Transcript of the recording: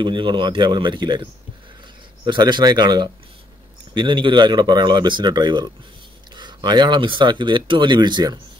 കുഞ്ഞുങ്ങളും അധ്യാപകനും മരിക്കില്ലായിരുന്നു. ഒരു സജഷനായി കാണുക. പിന്നെ എനിക്കൊരു കാര്യം കൂടെ പറയാനുള്ളത്, ആ ബസ്സിന്റെ ഡ്രൈവർ, അയാളെ മിസ്സാക്കിയത് ഏറ്റവും വലിയ വീഴ്ചയാണ്.